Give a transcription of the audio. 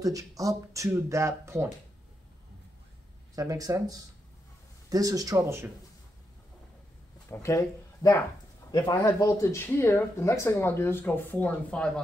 Voltage up to that point. Does that make sense? This is troubleshooting. Okay? Now, if I had voltage here, the next thing I want to do is go 4 and 5 on.